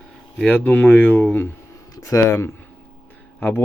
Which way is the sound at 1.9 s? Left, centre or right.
Left.